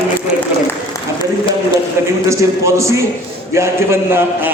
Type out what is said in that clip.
I'm telling them that the new industrial policy, we are given.